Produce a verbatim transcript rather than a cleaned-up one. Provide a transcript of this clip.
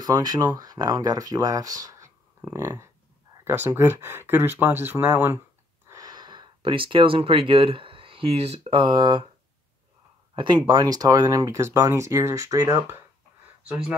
Functional. That one got a few laughs. Yeah, got some good good responses from that one. But he scales in pretty good. He's, uh, I think Bonnie's taller than him because Bonnie's ears are straight up. So he's not.